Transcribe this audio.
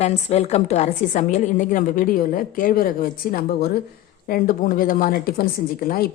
Friends, welcome to Arasi சமையல். இன்றைக்கி நம்ம வீடியோவில் கேழ்வரகு வச்சு நம்ம ஒரு 2-3 விதமான டிஃபன் செஞ்சுக்கலாம்.